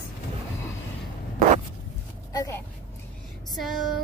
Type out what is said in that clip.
Okay, so.